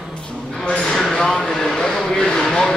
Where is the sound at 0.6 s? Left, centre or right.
Centre.